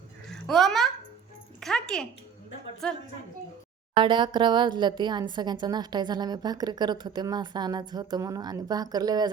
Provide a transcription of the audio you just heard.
ओमा खा की, चल. 11:30 वाजल्या ते आणि सगळ्यांचा नाश्ता झाला. मी भाकरी करत होते, मासा आणायचं होतं म्हणून, आणि भाकर लय वेळ.